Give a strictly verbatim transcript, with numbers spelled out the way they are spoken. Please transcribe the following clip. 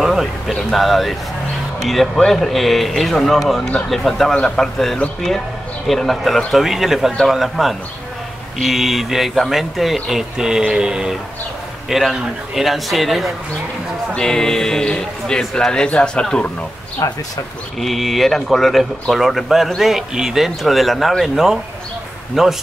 Pero nada de eso. Y después eh, ellos no, no, le faltaban la parte de los pies, eran hasta los tobillos, le faltaban las manos. Y directamente este, eran, eran seres de, del planeta Saturno. Ah, de Saturno. Y eran colores, color verde, y dentro de la nave no, no.